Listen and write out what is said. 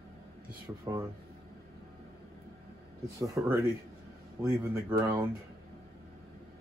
Just for fun. It's already leaving the ground.